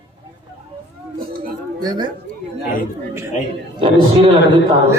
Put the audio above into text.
ఏమి? సీరియల్ అడుగుతాను.